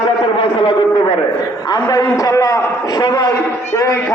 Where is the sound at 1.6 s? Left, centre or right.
Left.